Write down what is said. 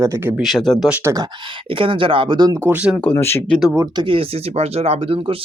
থেকে 20,010 টাকা। এখানে যারা আবেদন করছেন, কোনো স্বীকৃত বোর্ড থেকে এসএসসি পাস যারা আবেদন করছেন।